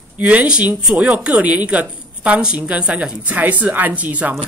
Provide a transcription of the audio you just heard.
圆形左右各连一个方形跟三角形才是氨基酸。我们。